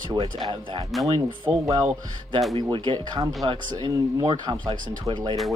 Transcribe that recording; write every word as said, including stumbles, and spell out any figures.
To it at that, knowing full well that we would get complex and more complex into it later.